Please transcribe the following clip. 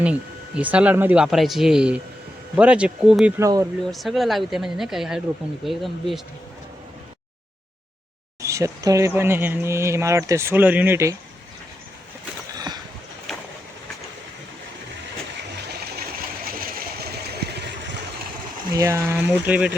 नाही, ही सलाडमध्ये वापरायची. हे बरंच आहे, कोबी, फ्लॉवर बिलवर सगळं लावित आहे, म्हणजे नाही काय हायड्रोपोनिक एकदम बेस्ट आहे. शेततळे पण आहे आणि मला वाटतं सोलर युनिट आहे. या मोटरी बिटरी.